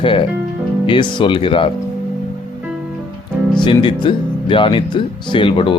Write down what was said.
இயேசு சொல்கிறார். சிந்தித்து தியானித்து செயல்படுவோம்.